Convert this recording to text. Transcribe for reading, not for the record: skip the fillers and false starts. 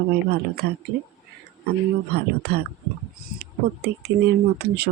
সবাই ভালো থাকলে আমিও ভালো থাকবো। প্রত্যেক দিনের মতন।